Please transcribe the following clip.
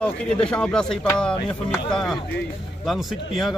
Eu queria deixar um abraço aí pra minha família que tá lá no sítio Pianga.